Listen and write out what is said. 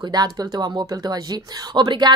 Cuidado, pelo teu amor, pelo teu agir. Obrigado.